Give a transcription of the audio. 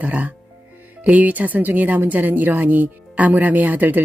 레위 자손 중에 남은 자는 이러하니 아므람의 아들들.